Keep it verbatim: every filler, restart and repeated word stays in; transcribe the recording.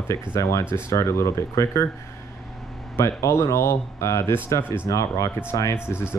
It because I wanted to start a little bit quicker. But all in all, uh, this stuff is not rocket science. This is